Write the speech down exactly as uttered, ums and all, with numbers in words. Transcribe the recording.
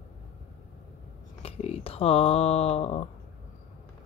其他。